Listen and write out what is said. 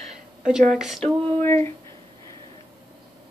A drugstore.